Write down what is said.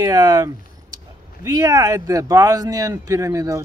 We are at the Bosnian Pyramid of